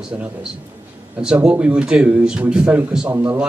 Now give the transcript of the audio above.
than others. And so what we would do is we'd focus on the